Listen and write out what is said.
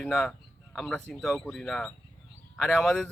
না, আমরা চিন্তাও করি না। আরে আমাদের।